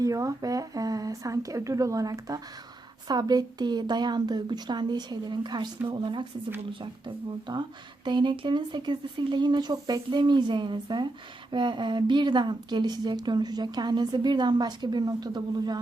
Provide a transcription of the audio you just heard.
Ve sanki ödül olarak da sabrettiği, dayandığı, güçlendiği şeylerin karşılığı olarak sizi bulacaktır burada. Değneklerin sekizlisiyle yine çok beklemeyeceğinizi ve birden gelişecek, dönüşecek, kendinizi birden başka bir noktada bulacağınızı.